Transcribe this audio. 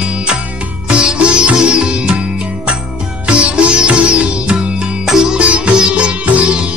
(no speech)